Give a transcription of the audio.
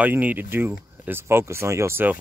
All you need to do is focus on yourself.